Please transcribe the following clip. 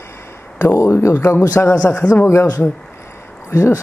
तो उसका गुस्सा गासा खत्म हो गया उसमें।